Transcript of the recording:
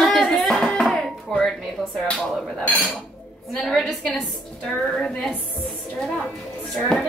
Poured maple syrup all over that bowl. And then we're just gonna stir it up. Stir it.